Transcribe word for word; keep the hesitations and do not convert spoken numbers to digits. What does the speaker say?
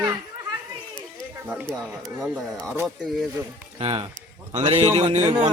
ನಂದು ನಂದು ಅರವತ್ತು ಏಜ್. ಹಾಂ, ಅಂದ್ರೆ ಇಲ್ಲಿ ನೀವು.